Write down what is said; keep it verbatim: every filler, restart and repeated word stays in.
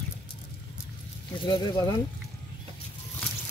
মিথিলাতে বাঁধান।